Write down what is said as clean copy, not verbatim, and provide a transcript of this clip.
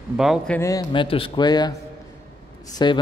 Balcony, meter square, 7.